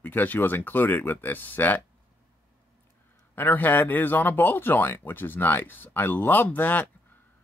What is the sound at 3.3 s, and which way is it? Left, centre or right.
Speech, left.